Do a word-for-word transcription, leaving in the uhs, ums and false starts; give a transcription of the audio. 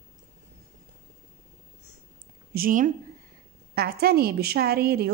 جيم، أعتني بشعري.